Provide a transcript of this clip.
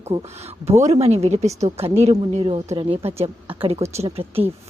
బోరుమని విలిపిస్తూ కన్నీరు మున్నీరు అవుతున్న నేపథ్యం అక్కడికొచ్చిన ప్రతి